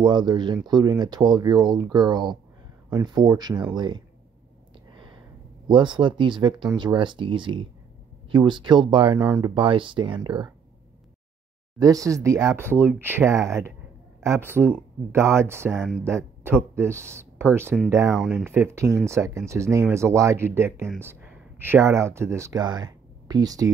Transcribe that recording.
Others, including a 12-year-old girl, unfortunately. Let's let these victims rest easy. He was killed by an armed bystander. This is the absolute Chad, absolute godsend that took this person down in 15 seconds. His name is Elijah Dickens. Shout out to this guy. Peace to you.